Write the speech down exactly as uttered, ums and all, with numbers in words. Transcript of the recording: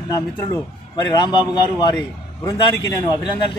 నా మిత్రులు మరి రాంబాబు గారు వారి బృందానికి నేను అభినందనలు.